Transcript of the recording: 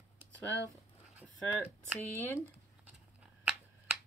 12, 13.